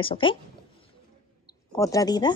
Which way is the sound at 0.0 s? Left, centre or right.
Centre.